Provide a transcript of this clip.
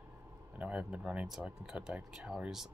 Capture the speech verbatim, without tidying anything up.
I know I haven't been running, so I can cut back the calories.